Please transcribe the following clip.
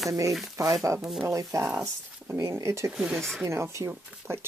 I made 5 of them really fast. I mean, it took me just, you know, a few, like